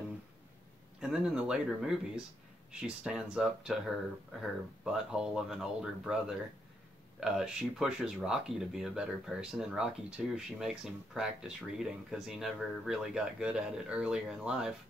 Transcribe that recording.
And then in the later movies, she stands up to her butthole of an older brother. She pushes Rocky to be a better person. In Rocky 2, she makes him practice reading because he never really got good at it earlier in life.